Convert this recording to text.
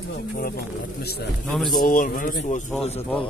60 Номер. Болду.